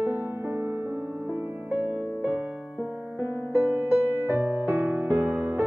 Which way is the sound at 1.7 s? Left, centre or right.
Right.